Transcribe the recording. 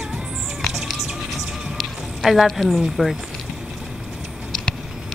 I love hummingbirds.